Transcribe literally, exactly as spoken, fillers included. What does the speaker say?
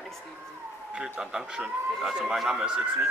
Nichts gegen Sie. Okay, dann Dankeschön. Also mein Name ist jetzt nicht.